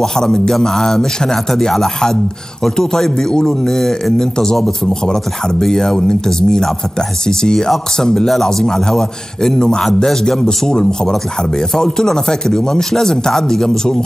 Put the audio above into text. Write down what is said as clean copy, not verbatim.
حرم الجامعة، مش هنعتدي على حد. قلت له طيب بيقولوا ان انت ضابط في المخابرات الحربية وان انت زميل عبد الفتاح السيسي. اقسم بالله العظيم على الهوا انه ما عداش جنب سور المخابرات الحربية. فقلت له أنا فاكر يومها مش لازم تعدي جنب سور.